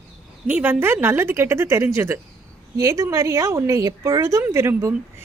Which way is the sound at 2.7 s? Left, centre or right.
Right.